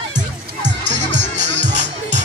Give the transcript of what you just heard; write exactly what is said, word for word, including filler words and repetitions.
Take it back now, y'all.